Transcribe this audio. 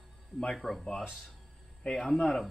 Microbus. Hey, I'm not a